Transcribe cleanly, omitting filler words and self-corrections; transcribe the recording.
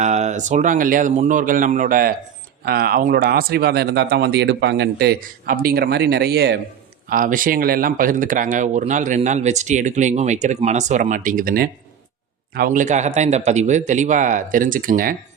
சொல்கிறாங்க இல்லையா, அது முன்னோர்கள் நம்மளோட அவங்களோட ஆசீர்வாதம் இருந்தால் தான் வந்து எடுப்பாங்கன்ட்டு அப்படிங்கிற மாதிரி நிறைய விஷயங்கள் எல்லாம் பகிர்ந்துக்கிறாங்க. ஒரு நாள் ரெண்டு நாள் வச்சுட்டு எடுக்கலைங்கும் வைக்கிறதுக்கு மனசு வர மாட்டேங்குதுன்னு. அவங்களுக்காகத்தான் இந்த பதிவு. தெளிவாக தெரிஞ்சுக்குங்க.